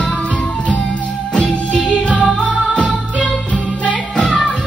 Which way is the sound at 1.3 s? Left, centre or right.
Left.